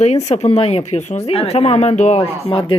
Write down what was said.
Buğdayın sapından yapıyorsunuz değil mi? Tamamen Evet, evet. doğal madde.